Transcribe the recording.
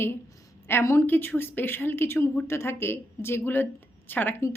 এমন কিছু স্পেশাল কিছু মুহূর্ত থাকে যেগুলো ছাড়া কিন্তু।